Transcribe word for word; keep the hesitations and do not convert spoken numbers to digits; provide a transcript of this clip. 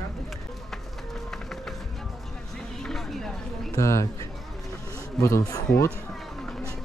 Так, вот он вход.